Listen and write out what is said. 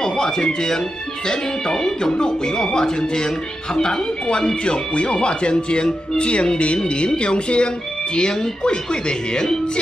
我化清净，仙童玉女为我化清净，合当观众为我化清净，情人林中生，情鬼鬼袂行。